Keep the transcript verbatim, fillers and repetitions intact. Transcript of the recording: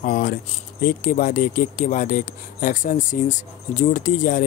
और एक के बाद एक एक के बाद एक एक्शन सीन्स जुड़ती जा रही।